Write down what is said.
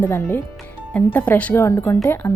ఉండదండి. ఎంత ఫ్రెష్గా వండుకుంటే.